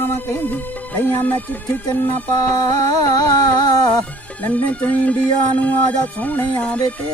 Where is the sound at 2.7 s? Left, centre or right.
Left.